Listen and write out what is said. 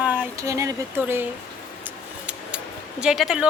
ট্রেনের ভেতরে যেটাতে লোক।